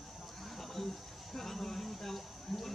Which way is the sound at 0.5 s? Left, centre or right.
Centre.